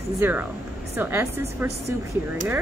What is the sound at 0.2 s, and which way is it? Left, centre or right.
A woman's voice, centre.